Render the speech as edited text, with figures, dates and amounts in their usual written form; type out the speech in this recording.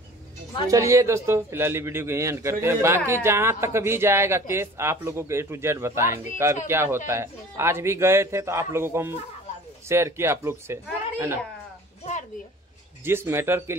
चलिए दोस्तों, फिलहाल वीडियो को यहीं एंड करते हैं। बाकी जहां तक भी जाएगा केस आप लोगों को A to Z बताएंगे कब क्या होता है। आज भी गए थे तो आप लोगों को हम शेयर किया आप लोग से, है ना, जिस मैटर के।